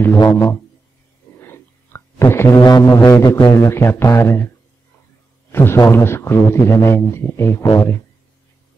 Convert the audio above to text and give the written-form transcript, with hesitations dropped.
L'uomo, perché l'uomo vede quello che appare, tu solo scruti le menti e i cuori.